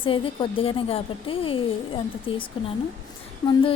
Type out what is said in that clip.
కొద్దిగానే కాబట్టి అంత తీసుకున్నాను. ముందు.